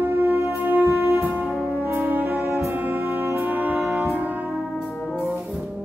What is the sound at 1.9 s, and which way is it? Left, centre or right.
Brass instrument, right.